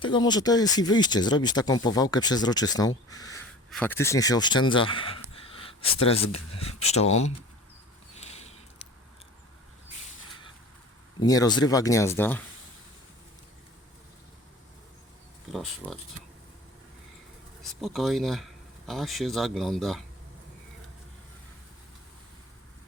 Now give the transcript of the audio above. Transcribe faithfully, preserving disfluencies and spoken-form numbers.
Tego może to jest i wyjście, zrobić taką powałkę przezroczystą. Faktycznie się oszczędza stres pszczołom. Nie rozrywa gniazda. Proszę bardzo. Spokojne, a się zagląda.